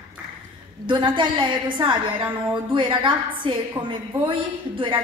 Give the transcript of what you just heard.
Donatella e Rosaria erano due ragazze come voi, due ragazze.